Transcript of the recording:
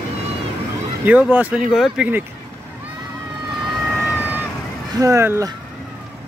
यो बस पनि गयो पिकनिक। ल।